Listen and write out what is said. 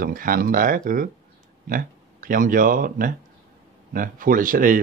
សំខាន់ដែរគឺណាខ្ញុំយកណា Full HD។